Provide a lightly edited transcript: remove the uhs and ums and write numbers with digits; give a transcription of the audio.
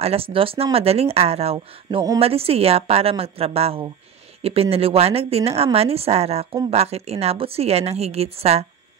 2:00 ng madaling araw noong umalis siya para magtrabaho. Ipinaliwanag din ng ama ni Sarah kung bakit inabot siya ng higit sa